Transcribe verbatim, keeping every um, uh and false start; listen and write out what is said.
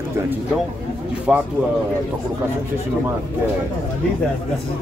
Então, de fato, a tua colocação, não sei se o Leomar quer... Além dessas.